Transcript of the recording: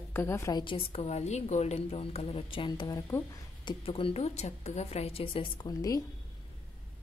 చక్కగా ఫ్రై చేసుకోవాలి. Golden brown colour వచ్చేంత వరకు తిప్పుకుంటూ చక్కగా ఫ్రై చేసేసుకోండి.